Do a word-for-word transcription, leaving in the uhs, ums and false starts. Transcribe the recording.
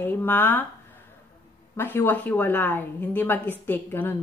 Ma, mahiwa-hiwalay. Hindi mag-stick. Ganun.